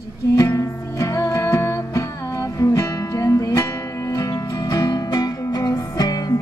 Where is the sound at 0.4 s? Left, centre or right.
Left.